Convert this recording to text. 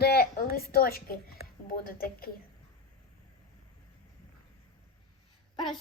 Де листочки будуть такі.